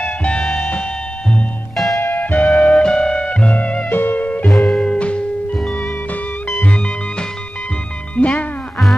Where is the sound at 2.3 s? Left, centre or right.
Left.